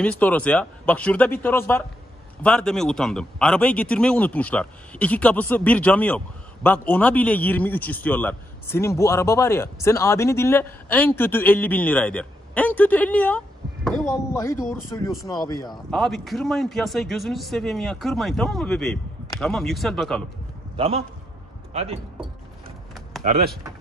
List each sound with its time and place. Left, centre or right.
0.0 s speech: centre
15.9 s speech: centre
20.7 s a man's voice: centre